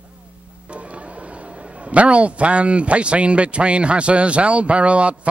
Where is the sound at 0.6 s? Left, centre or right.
Right.